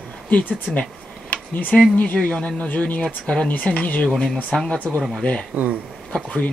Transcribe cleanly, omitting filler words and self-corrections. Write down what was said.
で、5つ目。2024年の12月から2025年の3月頃まで、過去冬。